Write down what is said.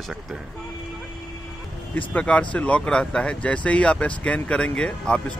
सकते हैं। इस प्रकार से लॉक रहता है, जैसे ही आप स्कैन करेंगे आप इस।